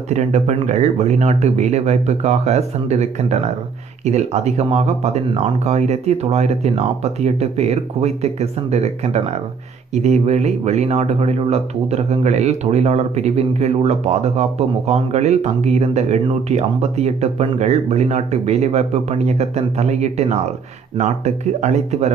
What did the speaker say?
2 பெண்கள் வெளிநாட்டு வேலைவாய்ப்புக்காக சென்றிருக்கின்றனர். இதில் அதிகமாக 14,948 பேர் குவைத்துக்கு சென்றிருக்கின்றனர். இதேவேளை வெளிநாடுகளில் உள்ள தூதரகங்களில் தொழிலாளர் பிரிவின் கீழ் உள்ள பாதுகாப்பு முகாம்களில் தங்கியிருந்த 858 பெண்கள் வெளிநாட்டு வேலைவாய்ப்பு பணியகத்தின் தலையீட்டினால் நாட்டுக்கு அழைத்து வர.